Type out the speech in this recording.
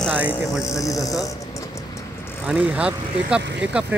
आहे ते म्हटलं मी जसं. आणि ह्या एका एका.